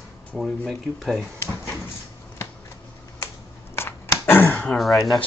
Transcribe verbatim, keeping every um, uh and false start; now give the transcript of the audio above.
Won't even make you pay. All right, next.